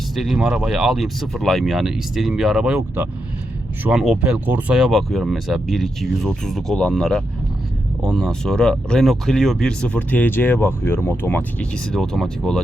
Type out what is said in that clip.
İstediğim arabayı alayım, sıfırlayayım yani. İstediğim bir araba yok da. Şu an Opel Corsa'ya bakıyorum mesela 1.2 130'luk olanlara. Ondan sonra Renault Clio 1.0 TC'ye bakıyorum otomatik. İkisi de otomatik olacak.